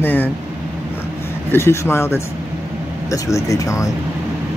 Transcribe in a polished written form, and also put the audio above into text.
Man, she smiled, that's really great drawing.